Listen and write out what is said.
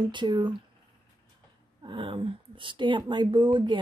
To stamp my boo again.